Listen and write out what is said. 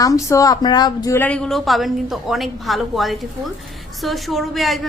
So আপনারা জুয়েলারিগুলোও পাবেন কিন্তু অনেক ভালো কোয়ালিটিফুল। সো শোরুমে আসবেন।